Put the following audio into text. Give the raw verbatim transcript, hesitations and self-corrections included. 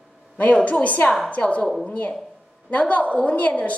没有住相叫做无念，能够无念的。